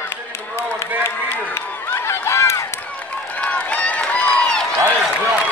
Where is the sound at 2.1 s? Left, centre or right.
Left.